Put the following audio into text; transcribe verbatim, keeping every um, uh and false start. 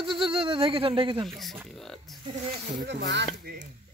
ঢেকে থন, ঢেকে থন।